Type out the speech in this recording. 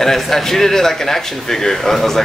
And I treated it like an action figure. I was like,